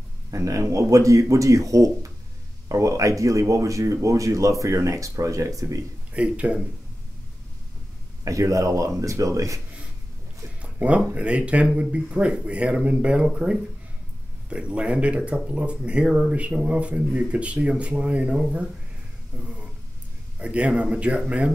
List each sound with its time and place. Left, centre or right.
0.3 s speech: right
6.1 s speech: centre
8.2 s speech: right
10.6 s a sound: centre
11.1 s speech: centre
19.4 s a sound: centre
20.3 s speech: centre